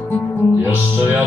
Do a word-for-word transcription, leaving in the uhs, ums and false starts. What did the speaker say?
Jeszcze ja.